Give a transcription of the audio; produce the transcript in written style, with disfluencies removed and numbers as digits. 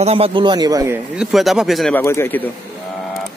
40-an ya, Pak, nggih. Itu buat apa biasanya, Pak, kulit kayak gitu? Buat.